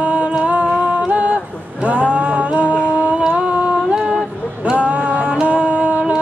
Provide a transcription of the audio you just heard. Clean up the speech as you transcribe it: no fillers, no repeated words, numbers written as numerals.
啦啦啦啦啦啦。